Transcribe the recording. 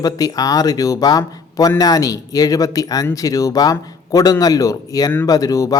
76 രൂപ, പൊന്നാനി 75 രൂപ, കൊടുങ്ങല്ലൂർ 80 രൂപ.